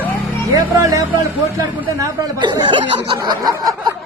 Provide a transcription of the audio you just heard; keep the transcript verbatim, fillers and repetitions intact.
ఏ ప్రాళ్ళు ఏ ప్రాళ్ళు పోట్లాడుకుంటే నా ప్రాళ్ళు బద్దలైపోయినాయి గురువు గారు.